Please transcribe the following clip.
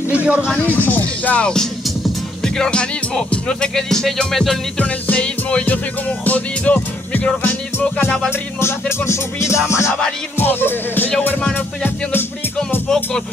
Microorganismo. Chao. Microorganismo, no sé qué dice, yo meto el nitro en el seísmo y yo soy como un jodido microorganismo que alaba el ritmo de hacer con su vida malabarismos. Y yo, hermano, estoy haciendo el free como pocos.